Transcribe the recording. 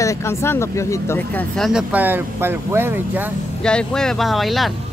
Descansando, Piojito. Descansando para el jueves ya. Ya el jueves vas a bailar.